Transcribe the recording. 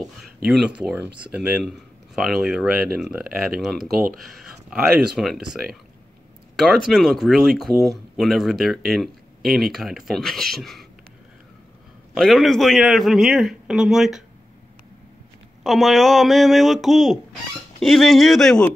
Uniforms, and then finally the red and the adding on the gold. I just wanted to say, Guardsmen look really cool whenever they're in any kind of formation. Like, I'm just looking at it from here, and I'm like, oh man, they look cool. Even here they look